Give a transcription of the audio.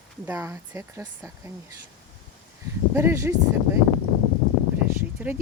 Да, це краса, звісно. Бережіть себе, бережіть. Радійте.